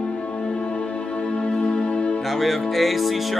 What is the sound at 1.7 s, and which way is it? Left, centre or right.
Music, left.